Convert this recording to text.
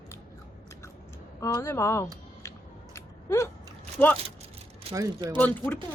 안에 막. 응? 와, 맛있죠, 이거? 완 도리뽕.